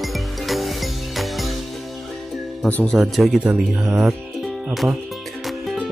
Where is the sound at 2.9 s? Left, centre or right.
Centre.